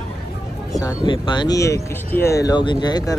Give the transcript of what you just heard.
साथ में पानी है, किश्ती है, लोग एंजॉय कर।